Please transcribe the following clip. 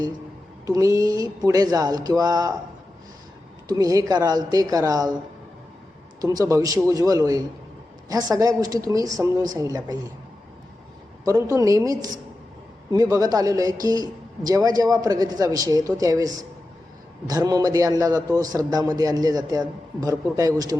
तुम्ही पुढे जाल किंवा तुम्ही हे कराल, ते कराल, तुमचं भविष्य उज्ज्वल होईल, ह्या सगळ्या गोष्टी तुम्ही समजून सांगितल्या पाहिजे. परंतु नेहमीच मी बघत आलेलो आहे की जेव्हा जेव्हा प्रगतीचा विषय येतो त्यावेळेस धर्ममध्ये आणला जातो, श्रद्धामध्ये आणले जातात, भरपूर काही गोष्टी.